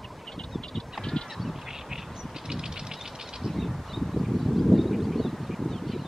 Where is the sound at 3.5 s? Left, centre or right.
Centre.